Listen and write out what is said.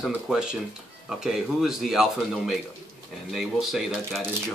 Them the question, okay, who is the Alpha and Omega? And they will say that that is